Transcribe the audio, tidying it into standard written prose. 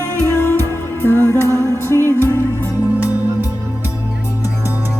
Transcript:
떨어지는.